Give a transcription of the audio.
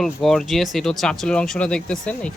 Gorgeous. এটা হচ্ছে আঁচলের অংশটা দেখতেছেন।